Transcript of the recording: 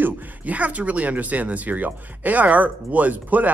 You have to really understand this here, y'all. AI art was put